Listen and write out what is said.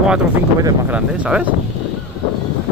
4 o 5 veces más grande, ¿sabes?